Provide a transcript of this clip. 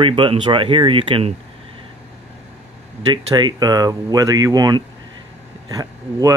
Three buttons right here, you can dictate whether you want what.